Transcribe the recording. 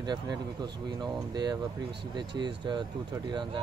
Definitely, because we know they have previously they chased 230 runs.